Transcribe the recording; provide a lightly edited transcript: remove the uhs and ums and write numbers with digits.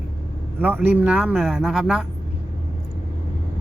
เลาะริมน้ำนั่นแหละนะครับนะ